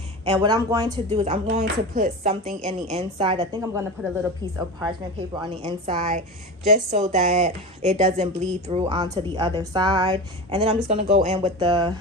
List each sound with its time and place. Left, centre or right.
0.2 s a woman's voice: centre